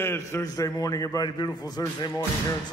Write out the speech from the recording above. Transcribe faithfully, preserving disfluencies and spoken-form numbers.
Thursday morning, everybody. Beautiful Thursday morning here in